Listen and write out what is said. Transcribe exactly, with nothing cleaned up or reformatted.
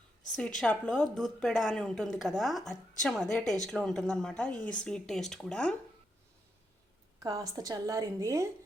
Sweet షాప్లో దూద్ పేడ అని ఉంటుంది కదా, అచ్చం అదే టేస్ట్లో ఉంటుందన్నమాట ఈ స్వీట్ టేస్ట్ కూడా. కాస్త చల్లారింది.